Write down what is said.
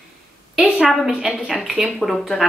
Ich habe mich endlich an Cremeprodukte